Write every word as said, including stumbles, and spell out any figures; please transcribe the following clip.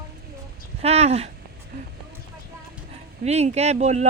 ค่ะ วิ่งแก้บน